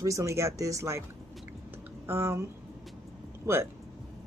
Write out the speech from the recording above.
Recently got this like, what?